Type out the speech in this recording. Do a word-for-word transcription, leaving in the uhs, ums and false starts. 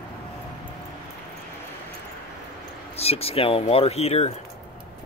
Six gallon water heater.